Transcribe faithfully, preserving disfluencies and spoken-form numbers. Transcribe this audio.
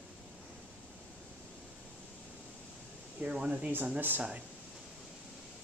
Here, one of these on this side.